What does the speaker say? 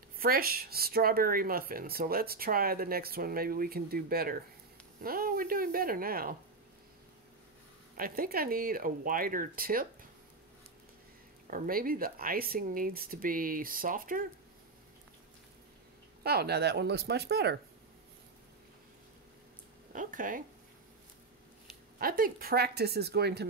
Fresh strawberry muffin. So let's try the next one. Maybe we can do better. No, we're doing better now. I think I need a wider tip. Or maybe the icing needs to be softer. Oh, now that one looks much better. Okay. I think practice is going to